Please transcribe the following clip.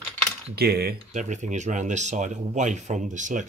gear. Everything is round this side, away from the select.